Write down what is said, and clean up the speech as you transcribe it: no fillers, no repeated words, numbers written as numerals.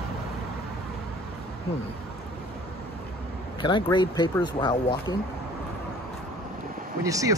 Can I grade papers while walking? When you see a